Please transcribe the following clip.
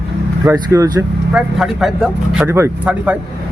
Price কি হয়েছে? প্রায় 35 দাও। 35? 35।